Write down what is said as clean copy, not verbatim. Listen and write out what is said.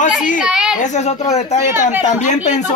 Sí, ese es otro detalle, también pensó.